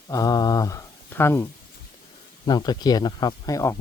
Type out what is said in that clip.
ท่าน นางตะเคียนนะครับ ให้ออก